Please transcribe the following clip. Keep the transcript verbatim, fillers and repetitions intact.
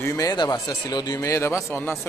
Düğmeye de bas. Silo düğmeye de bas. Ondan sonra.